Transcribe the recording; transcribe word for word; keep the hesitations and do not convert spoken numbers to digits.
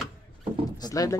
Slide lang.